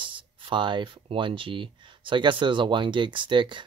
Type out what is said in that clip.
5 1G. So I guess it is a 1 gig stick.